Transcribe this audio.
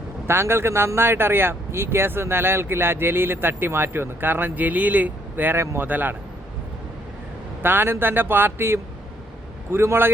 താങ്കൾക്ക് നന്നായിട്ടറിയാം ഈ കേസ് നിലനിൽക്കില്ല, ജലീൽ തട്ടി മാറ്റുമെന്ന്. കാരണം ജലീൽ വേറെ മുതലാണ്. താനും തന്റെ പാർട്ടിയും കുരുമുളക്.